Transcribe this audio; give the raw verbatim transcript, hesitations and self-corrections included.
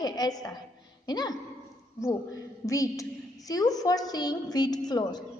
है, ऐसा है ना वो। Wheat, sieve for sieving wheat flour.